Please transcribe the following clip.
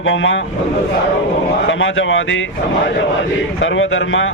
ಸಾರ್ವಭೌಮ, ಸಮಾಜವಾದಿ, ಸರ್ವಧರ್ಮ.